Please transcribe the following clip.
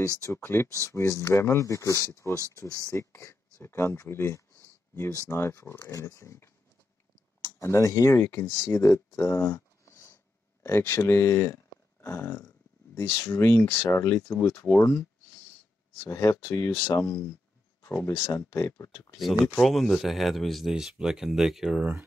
These two clips with Dremmel because it was too thick, so you can't really use knife or anything. And then here you can see that actually these rings are a little bit worn, so I have to use some probably sandpaper to clean it. So the problem that I had with this Black & Decker